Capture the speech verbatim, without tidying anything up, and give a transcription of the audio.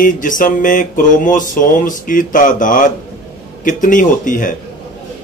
जिस्म में क्रोमोसोम्स की तादाद कितनी होती है?